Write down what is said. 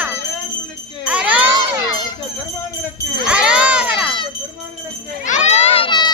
பெருமான்களுக்கு. பெருமான்களுக்கு.